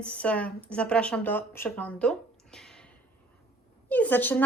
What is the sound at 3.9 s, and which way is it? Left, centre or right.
Speech, centre.